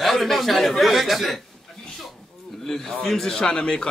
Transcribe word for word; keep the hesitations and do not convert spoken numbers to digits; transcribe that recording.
I want to make sure I look good. Fumes is trying to make.